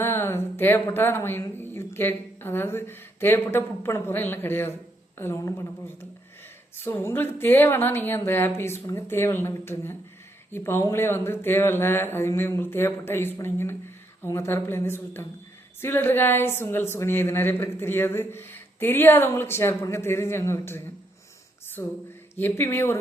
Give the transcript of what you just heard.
தேவைப்பட்டால் நம்ம இது அதாவது தேவைப்பட்டால் புட் பண்ண போகிறோம், இல்லை கிடையாது, அதில் ஒன்றும் பண்ண போகிறதில்ல. ஸோ உங்களுக்கு தேவைன்னா நீங்கள் அந்த ஆப் யூஸ் பண்ணுங்கள், தேவையில்லைன்னா விட்டுருங்க. இப்போ அவங்களே வந்து தேவையில்லை, அதுமாரி உங்களுக்கு தேவைப்பட்டால் யூஸ் பண்ணிங்கன்னு அவங்க தரப்புலேருந்தே சொல்லிட்டாங்க. சீ லேட்டர் காய்ஸ், உங்கள் சுகன்யா. இது நிறைய பேருக்கு தெரியாது, தெரியாதவங்களுக்கு ஷேர் பண்ணுங்கள், தெரிஞ்சவங்க விட்டுருங்க. ஸோ எப்பயுமே ஒரு